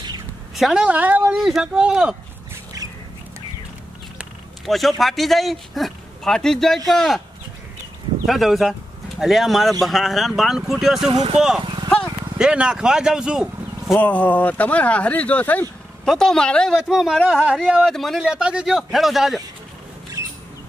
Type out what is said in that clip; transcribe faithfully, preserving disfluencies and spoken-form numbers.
શાણે લાયા વળી શકો? ઓછો ફાટી જાય. ફાટી જ જાય કે. શું જવું છે? અલ્યા, મારા હારાન બાન ખૂટ્યો છે, હું કો તે નાખવા જાઉં છું. ઓહો, તમારે હાહરી જો સાહેબ, તો તો મારે વચમાં મારા હાહરી આવે, મને લેતા જજો. હેડો જાજો.